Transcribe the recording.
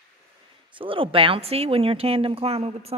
It's a little bouncy when you're tandem climbing with